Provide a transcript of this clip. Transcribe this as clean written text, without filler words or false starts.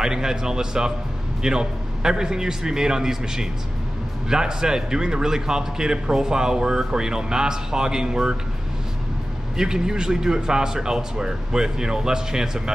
Riding heads and all this stuff, you know, everything used to be made on these machines. That said, doing the really complicated profile work or, you know, mass hogging work, you can usually do it faster elsewhere with, you know, less chance of messing.